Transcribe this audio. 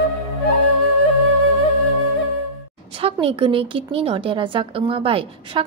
Sakni kwnwi kidney no derajak wngma bai sak.